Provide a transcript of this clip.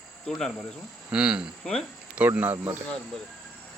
તોડનાર મરે. શું? શું હે? તોડનાર મરે.